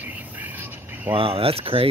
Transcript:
Wow, that's crazy.